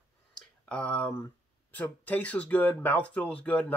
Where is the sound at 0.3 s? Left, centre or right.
Centre.